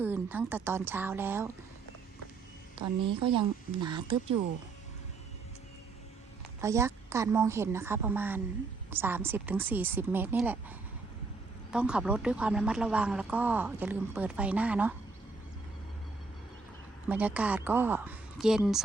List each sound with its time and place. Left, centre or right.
0.0 s a woman's voice: centre
2.7 s a woman's voice: centre
6.6 s a woman's voice: centre
17.1 s speech: centre